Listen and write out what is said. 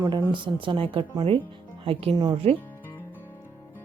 ಟೊಮೆಟೊನ ಸಣ್ಣ ಸಣ್ಣಾಗಿ ಕಟ್ ಮಾಡಿ ಹಾಕಿ ನೋಡಿರಿ.